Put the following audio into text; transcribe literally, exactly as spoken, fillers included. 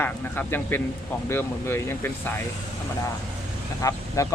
างนะครับ ยังเป็นของเดิมหมดเลย ยังเป็นสายธรรมดานะครับแล้วก็